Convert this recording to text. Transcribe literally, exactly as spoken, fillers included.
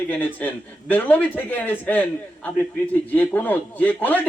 থেকে এনেছেন, বেরলভী থেকে এনেছেন, আপনি পৃথিবী যে কোনো যে কোয়ালিটি।